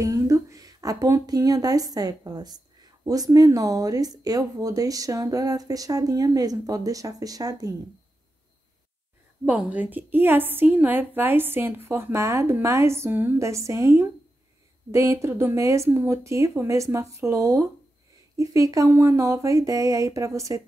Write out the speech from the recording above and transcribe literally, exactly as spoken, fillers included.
A pontinha das sépalas. Os menores eu vou deixando ela fechadinha mesmo, pode deixar fechadinha. Bom, gente, e assim, não é, vai sendo formado mais um desenho dentro do mesmo motivo, mesma flor, e fica uma nova ideia aí pra você.